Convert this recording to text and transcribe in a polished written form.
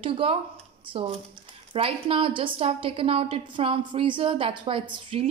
To go. So right now just I've taken out it from freezer, that's why it's really